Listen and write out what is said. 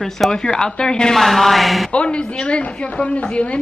So if you're out there, hit my line. Oh, New Zealand, if you're from New Zealand.